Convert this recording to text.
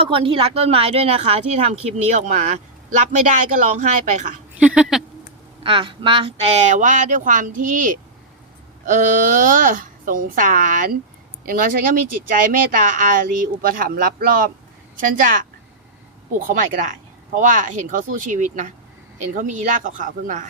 คนที่รักต้นไม้ด้วยนะคะ ที่ทำคลิปนี้ออกมา รับไม่ได้ก็ร้องไห้ไปค่ะ อ่ะ มาแต่ว่าด้วยความที่ สงสาร อย่างน้อยฉันก็มีจิตใจเมตตาอารีอุปถัมภ์รับรอบ ฉันจะปลูกเขาใหม่ก็ได้ เพราะว่าเห็นเขาสู้ชีวิตนะ เห็นเขามีอีรากขาวๆขึ้นมา